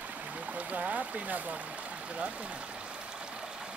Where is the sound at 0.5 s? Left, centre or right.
Right.